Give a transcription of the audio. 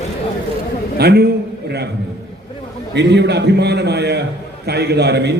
അനു രാഘവൻ, ഇന്ത്യയുടെ അഭിമാനമായ കായിക താരം.